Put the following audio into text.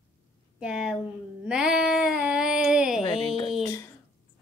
The Very good.